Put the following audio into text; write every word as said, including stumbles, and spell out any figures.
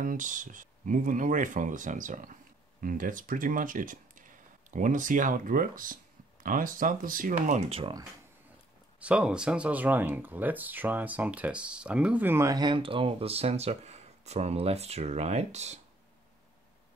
And moving away from the sensor. And that's pretty much it. Wanna see how it works? I start the serial monitor. So, the sensor is running. Let's try some tests. I'm moving my hand over the sensor from left to right.